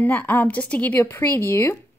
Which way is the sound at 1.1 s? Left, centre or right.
Left.